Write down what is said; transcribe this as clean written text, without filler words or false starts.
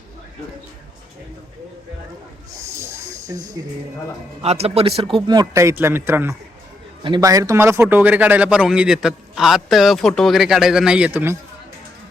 आतला परिसर खूप मोठा आहे इथला मित्रांनो. आणि बाहेर तुम्हाला फोटो वगैरे काढायला परवानगी देतात, आत फोटो वगैरे काढायचा नाही आहे तुम्ही.